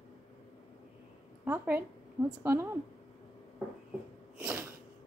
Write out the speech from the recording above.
Alfred, what's going on?